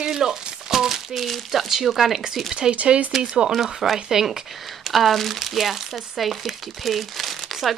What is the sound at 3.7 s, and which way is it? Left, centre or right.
Speech, centre.